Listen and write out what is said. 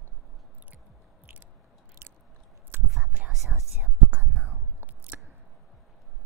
发不了消息，不可能。